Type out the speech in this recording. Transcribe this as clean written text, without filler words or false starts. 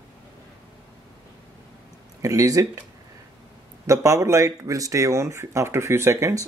Release it. The power light will stay on after few seconds.